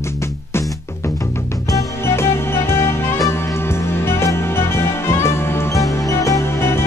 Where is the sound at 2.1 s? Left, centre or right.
Left.